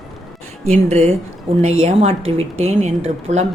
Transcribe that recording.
இன்று உன்னை ஏமாற்றி விட்டேன் என்று.